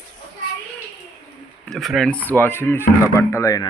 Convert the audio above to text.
Friends, washing మిషన్లో బట్టలు అయినా.